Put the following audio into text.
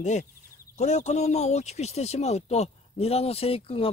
で、これをこのまま大きくしてしまうと、ニラの生育が